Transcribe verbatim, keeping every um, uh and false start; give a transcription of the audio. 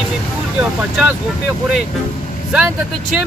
سویمنګ پول کې او پچاس غوپې خورې، ځان ته ته چې.